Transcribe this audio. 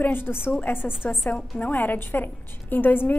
Grande do Sul, essa situação não era diferente. Em